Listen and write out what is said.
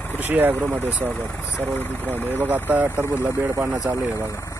कृषी ॲग्रोमध्ये स्वागत सर्व मित्रांनो. हे बघा, आता टरबूजला बेड पाडणं चालू आहे बघा.